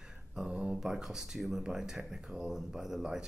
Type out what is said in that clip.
By costume and by technical and by the lighting.